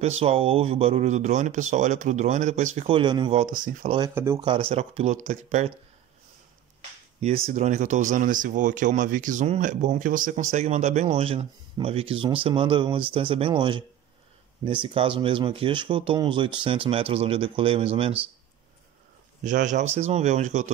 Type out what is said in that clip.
Pessoal ouve o barulho do drone, o pessoal olha pro drone e depois fica olhando em volta assim, fala: ué, cadê o cara? Será que o piloto tá aqui perto? E esse drone que eu tô usando nesse voo aqui é o Mavic Zoom. É bom que você consegue mandar bem longe, né? O Mavic Zoom você manda uma distância bem longe. Nesse caso mesmo aqui, acho que eu tô uns 800 metros de onde eu decolei, mais ou menos. Já já vocês vão ver onde que eu tô.